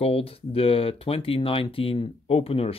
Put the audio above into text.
Called the 2019 Opener.